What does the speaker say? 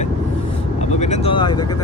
അപ്പോൾ പിന്നെ എന്തോന്നാ, ഇതൊക്കെ.